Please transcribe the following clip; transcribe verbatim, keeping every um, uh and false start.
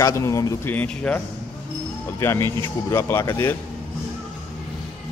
No nome do cliente já. Obviamente a gente cobriu a placa dele.